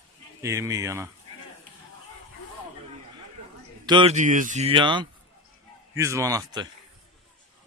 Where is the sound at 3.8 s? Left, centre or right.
Centre.